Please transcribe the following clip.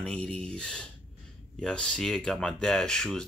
180s. Y'all see it? Got my dad's shoes.